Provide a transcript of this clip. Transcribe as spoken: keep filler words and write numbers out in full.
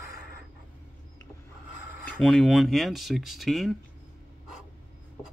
twenty-one and sixteen.